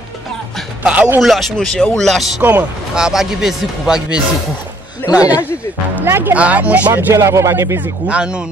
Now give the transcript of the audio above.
Ah, ou lach, monchè, ou lach. Kòman? Ah, pa gen pezi kou, pa gen pezi kou. Lage l. Ah, monchè. M ap djèl avè w pa gen pezi kou. Ah, non.